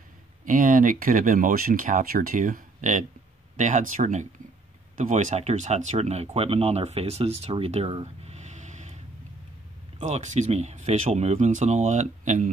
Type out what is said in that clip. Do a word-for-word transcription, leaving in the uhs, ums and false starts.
And it could have been motion capture too. It they had certain, the voice actors had certain equipment on their faces to read their, oh, excuse me, facial movements and all that. And